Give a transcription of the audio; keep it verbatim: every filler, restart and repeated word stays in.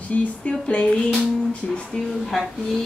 She's still playing, she's still happy.